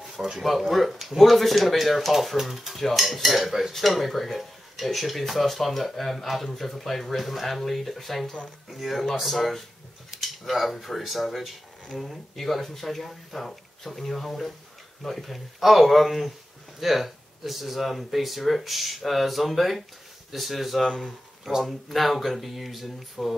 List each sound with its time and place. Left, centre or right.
0.1 s speech: centre
20.8 s speech: centre
21.5 s speech: centre
21.8 s speech: centre